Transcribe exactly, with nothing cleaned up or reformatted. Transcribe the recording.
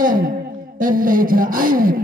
እለ ይትረአዩ።